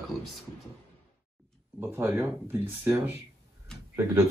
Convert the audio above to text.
Bir sıkıntı. Batarya, bilgisayar, regülatör.